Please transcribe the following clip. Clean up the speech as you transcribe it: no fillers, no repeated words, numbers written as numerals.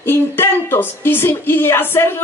Intentos y hacer.